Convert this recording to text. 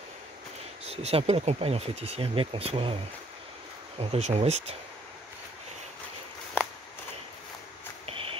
C'est un peu la campagne en fait ici, hein, bien qu'on soit en région ouest.